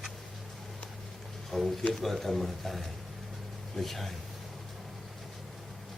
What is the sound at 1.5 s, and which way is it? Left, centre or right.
A man's voice, centre.